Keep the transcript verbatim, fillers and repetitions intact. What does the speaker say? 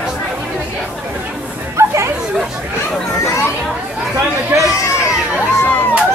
Okay. Time the cake.